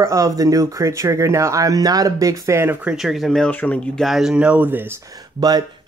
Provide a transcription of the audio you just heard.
Of the new crit trigger. Now, I'm not a big fan of crit triggers in Maelstrom, and you guys know this, but